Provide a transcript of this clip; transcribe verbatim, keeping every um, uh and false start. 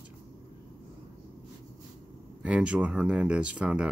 Angela Hernandez found out.